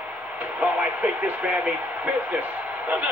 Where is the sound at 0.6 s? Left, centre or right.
Right.